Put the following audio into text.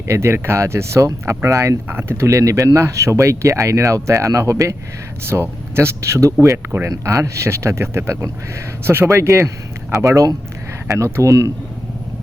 এদের কাজ। সো আপনারা আইন হাতে তুলে নেবেন না, সবাইকে আইনের আওতায় আনা হবে। সো জাস্ট শুধু ওয়েট করেন আর শেষটা দেখতে থাকুন। সো সবাইকে আবারও নতুন।